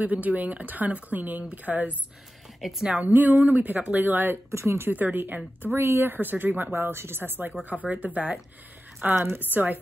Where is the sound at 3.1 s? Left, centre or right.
Right.